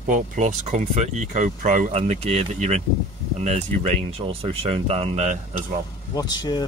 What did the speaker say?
Sport Plus, Comfort, EcoPro, and the gear that you're in. And there's your range also shown down there as well. What's your